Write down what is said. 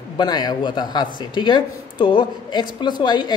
बनाया हुआ था हाथ से, ठीक है। तो x plus Y.